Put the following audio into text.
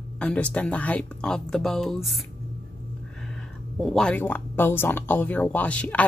Understand the hype of the bows. Why do you want bows on all of your washi? I